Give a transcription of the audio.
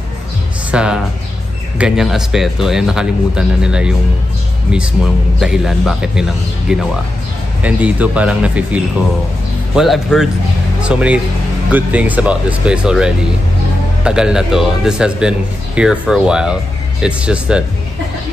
Sa ganyang aspeto and nakalimutan na nila yung mismong dahilan bakit nilang ginawa. And dito parang nafe-feel ko, well, I've heard so many good things about this place already. Tagal na to. This has been here for a while. It's just that